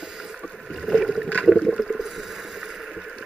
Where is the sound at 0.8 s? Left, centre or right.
Centre.